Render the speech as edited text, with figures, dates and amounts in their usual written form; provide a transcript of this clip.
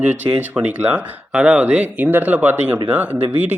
கொஞ்சம் சேஞ்ச் பண்ணிக்கலாம். அதாவது இந்த இடத்துல பார்த்தீங்க அப்படின்னா இந்த வீட்டுக்கு.